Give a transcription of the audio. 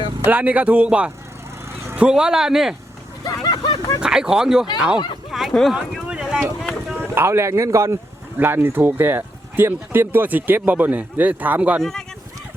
ร้านนี้ก็ถูกบ่ ถูกว่าร้านนี้ ขายของอยู่ เอา ขายของอยู่เดี๋ยวแลกเงินก่อน เอาแลกเงินก่อน ร้านนี้ถูกแท้เตรียมตัวสิเก็บบ่บ่เนี่ยเดี๋ยวถามก่อน